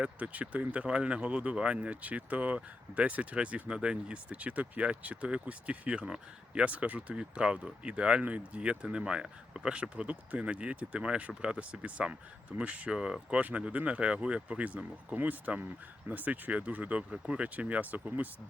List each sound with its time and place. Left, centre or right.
0.0 s speech: right